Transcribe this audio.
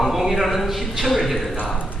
완공이라는 실천을 해야 된다.